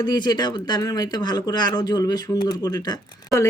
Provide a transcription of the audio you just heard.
দিয়েছি এটা দানের মাটিটা ভালো করে আরও জ্বলবে সুন্দর করে এটা।